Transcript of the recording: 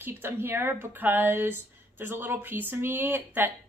Keep them here because there's a little piece of me that